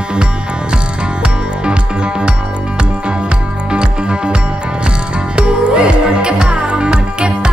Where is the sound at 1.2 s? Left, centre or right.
Right.